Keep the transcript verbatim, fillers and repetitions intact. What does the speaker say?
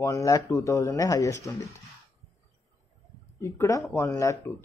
One lakh two thousand highest ఉండిద్ది. ఇక్కడ one lakh two.